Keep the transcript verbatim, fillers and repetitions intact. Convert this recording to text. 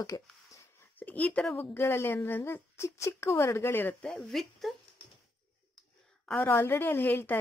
Okay, ಈ ಥರ ಬುಕ್ಗಳಲ್ಲಿ ಏನಂದರೆ ಚಿಕ್ಕ ಚಿಕ್ಕ ವರ್ಡ್ಗಳಿರುತ್ತೆ ವಿತ್ ಅವ್ರು ಆಲ್ರೆಡಿ ಅಲ್ಲಿ ಹೇಳ್ತಾ.